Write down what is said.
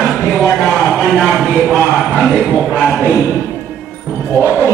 เทวดาบรรดาเทพาทั้ง16ราศี ขอจง